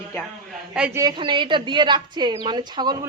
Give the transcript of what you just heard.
এই যে এখানে এটা দিয়ে রাখছে, মানে ছাগলগুলো।